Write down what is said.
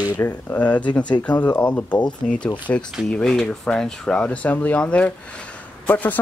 As you can see, it comes with all the bolts needed to fix the radiator flange shroud assembly on there. But for some